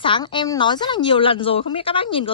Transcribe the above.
Sáng em nói rất là nhiều lần rồi, không biết các bác nhìn có.